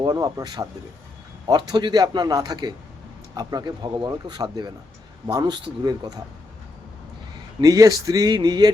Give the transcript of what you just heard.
ভগবানও আপনার সাথ দেবে। অর্থ যদি আপনার না থাকে, আপনাকে ভগবানও কেউ সাথ দেবে না, মানুষ তো দূরের কথা। নিজের স্ত্রী, নিজের